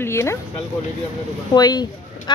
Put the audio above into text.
लिए ना, कल खोली थी हमने दुकान। वही।